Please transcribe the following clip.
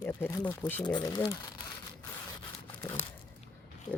옆에 한번 보시면은요.